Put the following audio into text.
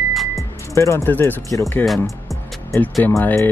Pero antes de eso quiero que vean el tema de